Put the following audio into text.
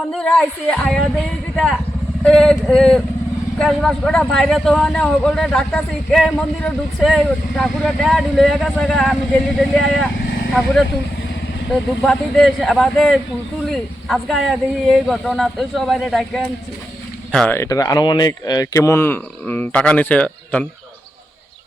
মন্দিরে আইছি, আয়া দেখি কিটা ক্যাশ বাক্সটা বাইরে তো মানে সকলে ডাক্তার কে মন্দিরে ঢুকছে, ঠাকুরের টেহা ঢুলে গেছে গা। আমি ডেলি ডেলি আয়া ঠাকুরের ধূপবাতি দে, সেবা দে, ফুল তুলি। আজকে আয়া দেখি এই ঘটনা, তো সবাই ডাকে আনছি। হ্যাঁ, এটার আনুমানিক কেমন টাকা নিচে জান?